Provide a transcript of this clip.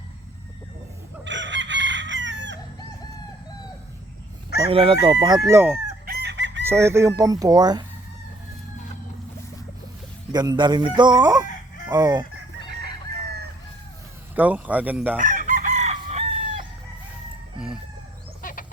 Pangilan na to? Pangatlo. So ito yung pang 4. Ganda rin ito, oh. Oh. Ikaw, kaganda.